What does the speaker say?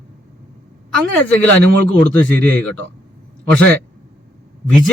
അങ്ങനെ വെച്ചെങ്കിൽ അനുമോൾക്ക് കൊടുത്തത് ശരിയായി കേട്ടോ. പക്ഷേ വിജയ്.